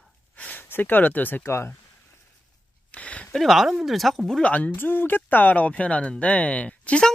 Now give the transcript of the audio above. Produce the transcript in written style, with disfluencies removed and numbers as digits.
색깔 어때요, 색깔? 그리고 많은 분들이 자꾸 물을 안 주겠다라고 표현하는데, 지상